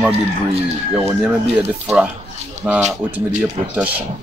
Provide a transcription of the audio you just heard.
Bebree, yɛwɔ nneɛma bi yɛde fra na wotumi de yɛ protection.